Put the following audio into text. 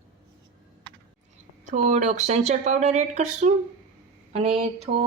થોડોક સંચળ powder add કરશું અને.